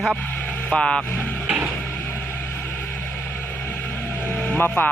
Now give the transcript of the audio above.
ครับ ฝาก มาฝาก